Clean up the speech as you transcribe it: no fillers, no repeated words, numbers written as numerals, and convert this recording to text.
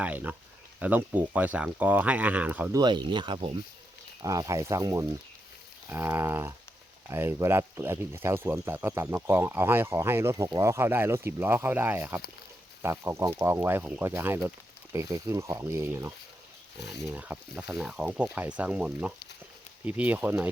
เนาะเราต้องปลูกคอยสางกอให้อาหารเขาด้วยอย่างเงี้ยครับผม ไผ่ซางหม่น ไอเวลา แถวสวนตัดก็ตัดมากองเอาให้ขอให้รถ6 ล้อเข้าได้รถ10 ล้อเข้าได้ครับ ตัดกองกองกองไว้ผมก็จะให้รถไปขึ้นของเองเนาะ นี่นะครับลักษณะของพวกไผ่ซางหม่นเนาะ พี่ๆคนไหน